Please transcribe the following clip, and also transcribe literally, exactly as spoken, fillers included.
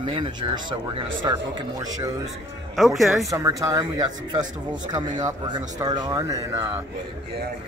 Manager, so we're gonna start booking more shows. More Okay. towards summertime. We got some festivals coming up. We're gonna start on, and uh,